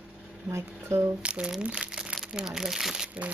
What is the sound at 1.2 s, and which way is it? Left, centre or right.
Speech, right.